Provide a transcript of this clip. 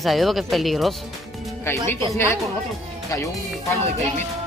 A Dios, porque es peligroso. Caimito, sí, allá con nosotros cayó un palo de caimito.